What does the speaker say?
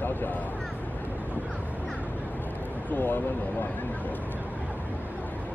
小脚啊，坐啊，不然怎么办？那么久。